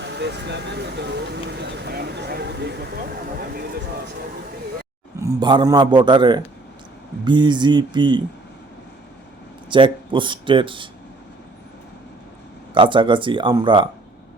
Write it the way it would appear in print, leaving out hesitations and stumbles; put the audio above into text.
Burma বর্ডারে BGP চেকপোস্টের কাছাকাছি আমরা।